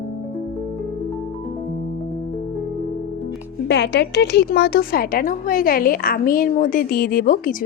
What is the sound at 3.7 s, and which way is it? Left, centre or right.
A woman's voice, left.